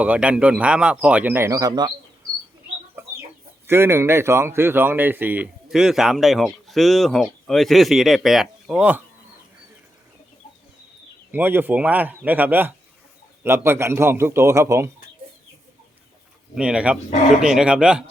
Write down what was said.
ก็ดันด้นพามาพ่อจนได้เนาะครับเนาะ ซื้อหนึ่งได้สองซื้อสองได้สี่ซื้อสามได้หกซื้อหกเอ้ยซื้อสี่ได้แปดโอ้ งัวอยู่ฝูงมาเด้อครับเด้อ รับประกันท้องทุกโตวครับผม นี่นะครับ ชุดนี้นะครับเด้อ